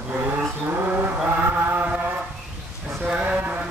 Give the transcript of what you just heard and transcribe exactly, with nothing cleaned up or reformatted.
ဝေသုပါ။